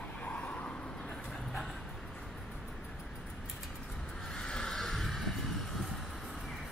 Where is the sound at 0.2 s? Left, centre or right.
Left.